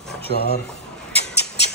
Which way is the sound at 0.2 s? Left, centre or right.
Left.